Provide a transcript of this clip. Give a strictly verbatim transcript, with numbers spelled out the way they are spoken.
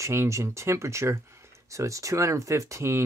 Change in temperature. So it's two hundred fifteen.